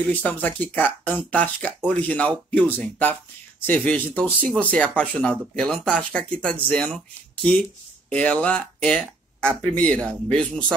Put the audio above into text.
Estamos aqui com a Antarctica Original Pilsen, tá? Cerveja. Então, se você é apaixonado pela Antarctica, aqui está dizendo que ela é a primeira, o mesmo